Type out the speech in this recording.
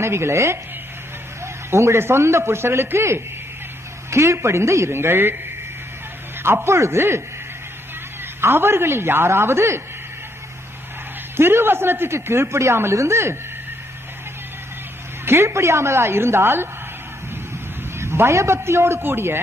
மனைவிகளே, உங்களுடைய சொந்த புருஷர்களுக்கு கீழ்ப்படிந்து இருங்கள். அப்பொழுது அவர்களில் யாராவது திருவசனத்துக்கு கீழ்ப்படியாமல் இருந்து கீழ்ப்படியாமலா இருந்தால் பயபக்தியோடு கூடிய.